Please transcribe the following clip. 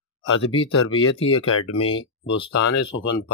अदबी तरबियती अकेडमी बुस्तान सुखन।